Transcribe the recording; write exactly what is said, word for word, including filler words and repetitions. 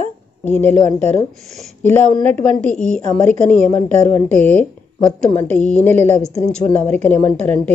ఈనెలు అంటారు. ఇలా ఉన్నటువంటి ఈ అమరికని ఏమంటారు అంటే మొత్తం అంటే ఈ ఈనెలు ఇలా విస్తరించి ఉన్న అమరికని ఏమంటారంటే.